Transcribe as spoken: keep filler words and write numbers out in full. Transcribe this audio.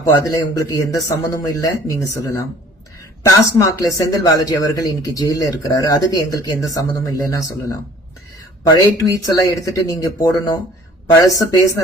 அப்போ அதுல உங்களுக்கு எந்த சம்மந்தமும் இல்லை நீங்க சொல்லலாம். டாஸ்மாக்ல செந்தில் பாலாஜி அவர்கள் இன்னைக்கு ஜெயில இருக்கிறாரு, அதுக்கு எங்களுக்கு எந்த சம்மந்தமும் இல்லைன்னா சொல்லலாம். பழைய ட்வீட்ஸ் எல்லாம் எடுத்துட்டு நீங்க போடணும். பழச பேசின.